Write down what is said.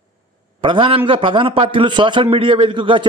ప్రధానంగా ప్రధాన పార్టీలు సోషల్ మీడియా వేదికగా.